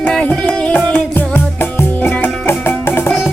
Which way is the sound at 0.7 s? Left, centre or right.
Left.